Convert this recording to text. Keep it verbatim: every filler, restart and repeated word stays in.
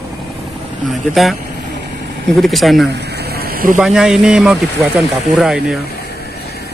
Nah, kita ikuti ke sana. Rupanya ini mau dibuatkan gapura ini ya.